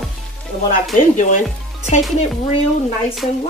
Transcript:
And what I've been doing, taking it real nice and